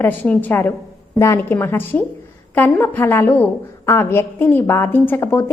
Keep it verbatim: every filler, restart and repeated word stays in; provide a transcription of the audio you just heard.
ప్రశ్నించారు. దానికి మహర్షి, కర్మ ఫలాలు ఆ వ్యక్తిని బాధించకపోతే.